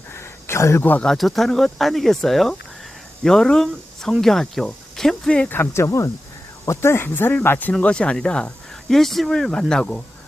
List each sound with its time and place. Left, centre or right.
0.1 s a sound: left
1.0 s speech: centre
5.7 s speech: left
7.1 s speech: left
7.8 s speech: centre